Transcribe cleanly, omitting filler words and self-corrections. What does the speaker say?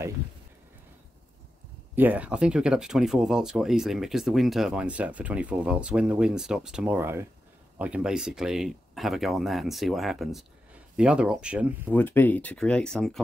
Yeah, I think it'll get up to 24 volts quite easily, and because the wind turbine's set for 24 volts, when the wind stops tomorrow, I can basically have a go on that and see what happens. The other option would be to create some